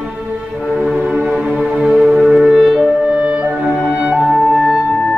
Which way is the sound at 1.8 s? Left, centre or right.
Centre.